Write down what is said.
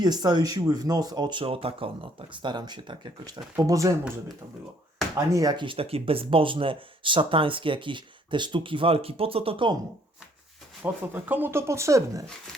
Z całej siły w nos, oczy, o tak ono. Tak staram się tak jakoś tak po bożemu, żeby to było. A nie jakieś takie bezbożne, szatańskie jakieś te sztuki walki. Po co to komu? Po co to? Komu to potrzebne?